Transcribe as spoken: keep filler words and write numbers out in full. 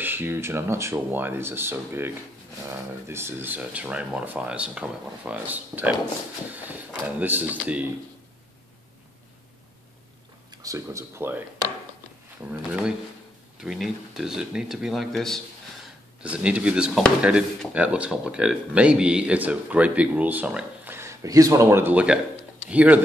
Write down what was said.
Huge, and I'm not sure why these are so big. Uh, this is uh, terrain modifiers and combat modifiers table. And this is the sequence of play. I mean, really? Do we need, does it need to be like this? Does it need to be this complicated? That looks complicated. Maybe it's a great big rule summary. But here's what I wanted to look at. Here are